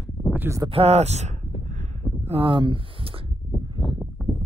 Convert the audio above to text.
Which is the pass.